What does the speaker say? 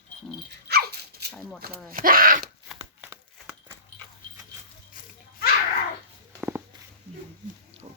ไปหมดเลย